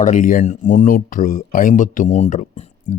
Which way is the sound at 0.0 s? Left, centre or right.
Left.